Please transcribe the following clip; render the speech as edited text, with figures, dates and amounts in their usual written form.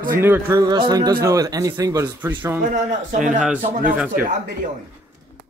He's a new recruit wrestling, doesn't know anything, but is pretty strong and has newfound skill. I'm videoing.